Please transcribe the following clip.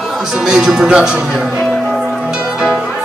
This is a major production here.